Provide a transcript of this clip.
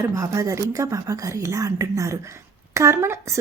బాబాగారు. ఇంకా బాబాగారు ఇలా అంటున్నారు, కర్మను.